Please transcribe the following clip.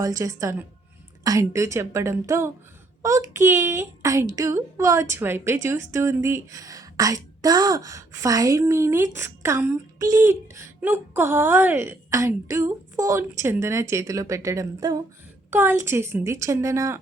చేస్తాను అంటూ చెప్పడంతో ఓకే అంటూ వాచ్ వైపే చూస్తుంది. అత్తా 5 minutes complete, నువ్వు కాల్ అంటూ ఫోన్ చందన చేతిలో పెట్టడంతో కాల్ చేసింది చందన.